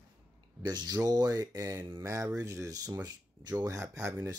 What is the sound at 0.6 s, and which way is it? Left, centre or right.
Speech, right.